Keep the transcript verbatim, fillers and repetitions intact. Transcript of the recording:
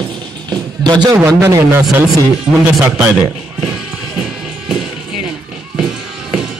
ಧ್ವಜ ವಂದನೆಯನ್ನ ಸಲ್ಲಿಸಿ ಮುಂದೆ ಸಾಗ್ತಾ ಇದೆ. ಹೇಳೋಣ.